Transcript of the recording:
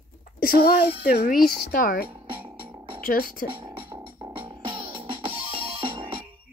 So I have to restart just to.